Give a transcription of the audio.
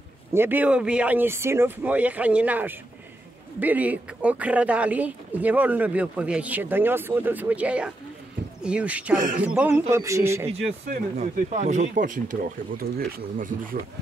Nie byłoby ani synów moich, ani nasz. Byli, okradali, nie wolno było powiedzieć, się doniosło do złodzieja i już chciał, i bomba przyszedł. Idzie syn tej pani. Może odpocznij trochę, bo to wiesz, no, masz dużo.